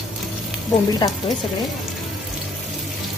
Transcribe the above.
बोंबील टाकतोय सगळे.